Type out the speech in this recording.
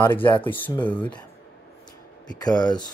Not exactly smooth because